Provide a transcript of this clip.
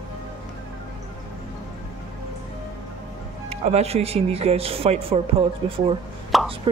I've actually seen these guys fight for pellets before. It's pretty.